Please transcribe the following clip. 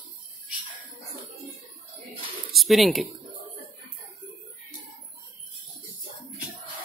Spinning kick.